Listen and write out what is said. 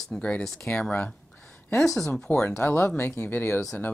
And greatest camera. And this is important. I love making videos that nobody